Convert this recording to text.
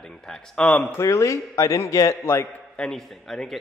Packs. Clearly I didn't get like anything. I didn't get